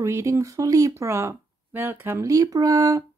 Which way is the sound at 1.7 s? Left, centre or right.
Right.